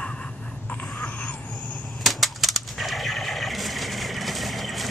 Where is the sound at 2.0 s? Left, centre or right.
Centre.